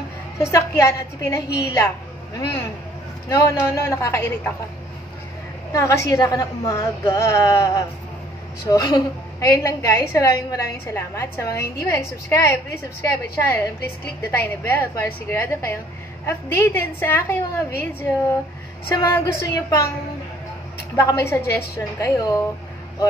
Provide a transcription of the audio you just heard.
Sasakyan at pinahila. No, no, no. Nakakairita ka. Nakakasira ka ng umaga. So, ayun lang guys. Maraming maraming salamat. Sa mga hindi pa nag-subscribe, please subscribe our channel and please click the tiny bell para sigurado kayong updated sa aking mga video. Sa mga gusto niyo pang, baka may suggestion kayo.